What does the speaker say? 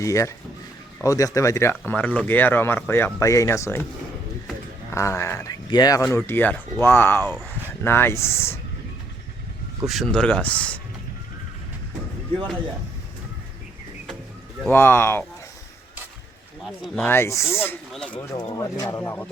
ইয়ার ও দেখতে পাইতরা আমার লগে আর আমার কয়েক ভাই আইনা ছয়। আর গিয়া এখন উঠি আর ওয়াও নাইস, খুব সুন্দর গাছ। Wow nice.